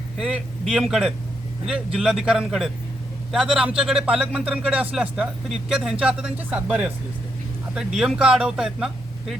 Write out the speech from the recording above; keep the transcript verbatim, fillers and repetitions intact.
हे डी एमकडे आहेत, म्हणजे जिल्हाधिकाऱ्यांकडे आहेत. त्या जर आमच्याकडे पालकमंत्र्यांकडे असल्या असत्या तर इतक्यात ह्यांच्या हातात त्यांचे सातबारे असले असते. आता डी एम का अडवतायत ना ते.